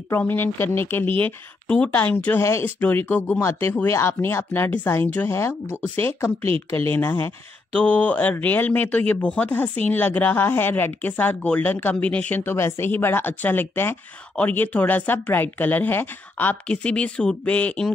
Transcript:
Prominent करने के लिए 2 टाइम जो है इस डोरी को घुमाते हुए आपने अपना डिज़ाइन जो है वो उसे कंप्लीट कर लेना है। तो रियल में तो ये बहुत हसीन लग रहा है, रेड के साथ गोल्डन कॉम्बिनेशन तो वैसे ही बड़ा अच्छा लगता है और ये थोड़ा सा ब्राइट कलर है। आप किसी भी सूट पे इन